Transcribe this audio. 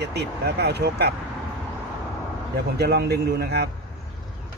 จะติดแล้วก็เอาโช้คกลับ เดี๋ยวผมจะลองดึงดูนะครับ